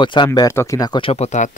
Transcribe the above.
Embert, akinek a csapatát.